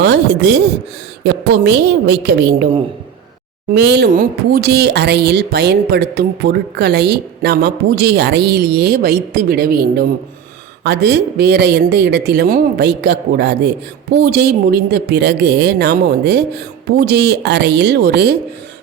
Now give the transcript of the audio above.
இது எப்போவுமே வைக்க வேண்டும். மேலும் பூஜை அறையில் பயன்படுத்தும் பொருட்களை நாம் பூஜை அறையிலேயே வைத்து விட வேண்டும். அது வேறு எந்த இடத்திலும் வைக்கக்கூடாது. பூஜை முடிந்த பிறகு நாம் பூஜை அறையில் ஒரு